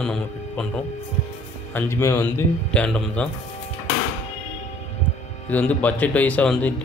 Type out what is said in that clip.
நம்ம ஃபிட் பண்ணுறோம். அஞ்சுமே வந்து டேண்டம் தான். இது வந்து பட்ஜெட் வைஸாக வந்து.